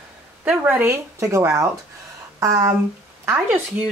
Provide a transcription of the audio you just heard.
They're ready to go out. I just use